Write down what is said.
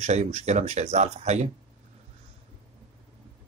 اي مشكلة، مش هيزعل في حاجة.